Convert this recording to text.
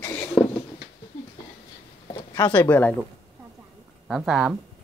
ข้าวใส่เบอร์อะไรลูก 33 33